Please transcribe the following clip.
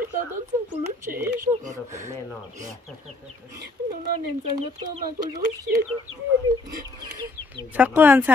Tao đó cho cô lúc trẻ rồi. Nó nên rằng cái tôi mà cô rốt xe. Sao quan.